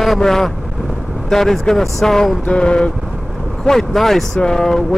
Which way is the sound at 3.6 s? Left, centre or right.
Centre.